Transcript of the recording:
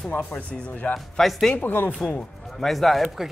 Fumar Four Seasons já. Faz tempo que eu não fumo, mas da época que